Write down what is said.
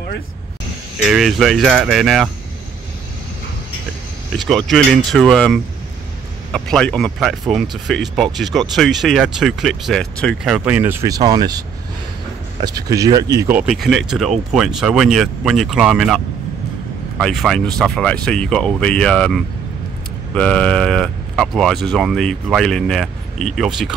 Here he is, look, he's out there now. He's got to drill into a plate on the platform to fit his box. He's got two, see he had two clips there, two carabiners for his harness. That's because you've got to be connected at all points. So when you're climbing up A-frames and stuff like that, see you've got all the uprisers on the railing there. You obviously